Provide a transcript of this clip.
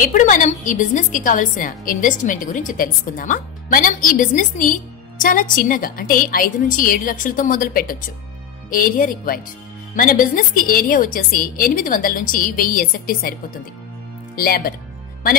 ఇప్పుడు మనం ఈ బిజినెస్ కి కావాల్సిన ఇన్వెస్ట్మెంట్ గురించి తెలుసుకుందామా? మనం ఈ బిజినెస్ ని చాలా చిన్నగా అంటే 5 నుంచి 7 లక్షలతో మొదలు పెట్టొచ్చు. Area required. మన బిజినెస్ కి ఏరియా వచ్చేసి 800 నుంచి 1000 SFT సరిపోతుంది. లేబర్. మన